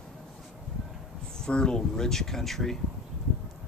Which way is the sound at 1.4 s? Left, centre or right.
Centre.